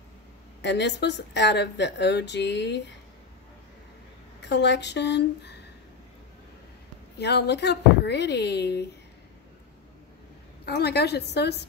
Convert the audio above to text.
And this was out of the OG collection. Y'all, look how pretty. Oh my gosh, it's so